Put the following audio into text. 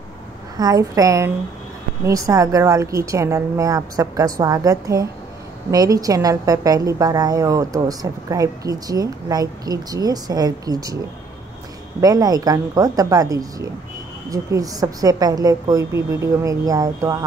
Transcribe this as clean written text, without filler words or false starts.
Hi friend, निशा अग्रवाल की channel में आप सबका स्वागत है। मेरी चैनल पर पहली बार आए हो तो सब्सक्राइब कीजिए, लाइक कीजिए, शेयर कीजिए, बेल आइकन को दबा दीजिए, जो कि सबसे पहले कोई भी वीडियो मेरी आए तो।